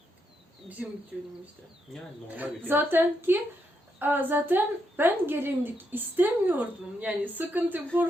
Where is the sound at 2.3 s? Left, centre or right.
Right.